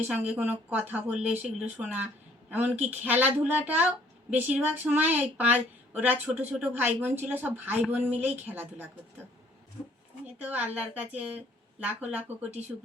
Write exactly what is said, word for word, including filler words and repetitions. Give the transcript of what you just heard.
সঙ্গে কোনো কথা বললে সেগুলো শোনা, এমনকি খেলাধুলাটাও বেশিরভাগ সময় এই পাঁচ ওরা ছোটো ছোটো ভাই বোন ছিল, সব ভাই বোন মিলেই খেলাধুলা করতো। এ তো আল্লাহর কাছে লাখো লাখো কোটি শুকরিয়া।